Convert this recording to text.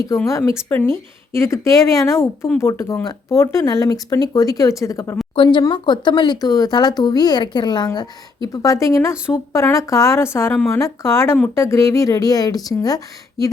பண்ணிக்கோங்க. மிக்ஸ் பண்ணி இதுக்கு தேவையான உப்பும் போட்டுக்கோங்க. போட்டு நல்லா மிக்ஸ் பண்ணி கொதிக்க வச்சதுக்கப்புறமா கொஞ்சமாக கொத்தமல்லி தலை தூவி இறக்கிடலாங்க. இப்போ பார்த்தீங்கன்னா சூப்பரான கார சாரமான காடை முட்டை கிரேவி ரெடி ஆயிடுச்சுங்க. இது.